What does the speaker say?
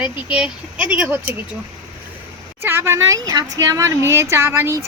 এদিকে এদিকে হচ্ছে কিছু চা বানাই। আজকে আমার মেয়ে চা বানিয়েছে।